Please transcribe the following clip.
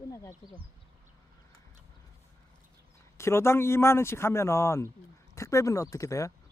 끊어가지고. 키로당 2만 원씩 하면은 택배비는 어떻게 돼요?